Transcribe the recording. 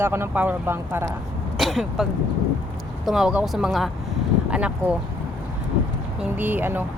Ako ng power bank para pag tumawag ako sa mga anak ko, hindi ano.